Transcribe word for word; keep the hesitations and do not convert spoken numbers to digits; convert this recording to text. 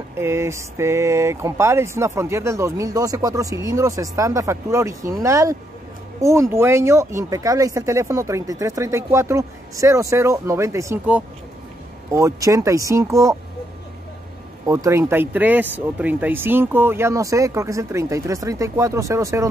Este, compadre, es una Frontier del dos mil doce, cuatro cilindros, estándar, factura original, un dueño impecable. Ahí está el teléfono treinta y tres treinta y cuatro, cero cero noventa y cinco ochenta y cinco o treinta y tres o treinta y cinco, ya no sé, creo que es el treinta y tres treinta y cuatro cero cero.